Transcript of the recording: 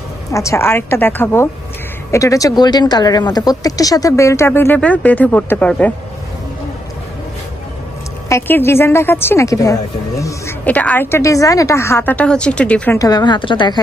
আচ্ছা, আরেকটা দেখাবো, এটা হচ্ছে গোল্ডেন কালারের মধ্যে, প্রত্যেকটার সাথে বেল্ট অ্যাভেলেবেল, বেঁধে পড়তে পারবে। একই ডিজাইন দেখাচ্ছি নাকি ভাইয়া? এটা আরেকটা ডিজাইন, এটা হাতাটা হচ্ছে একটু ডিফারেন্ট হবে, আমি হাতাটা দেখাই।